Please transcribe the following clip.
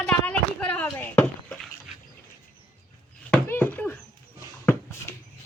দাঁড়ালে কি করে হবে? পিন্টু।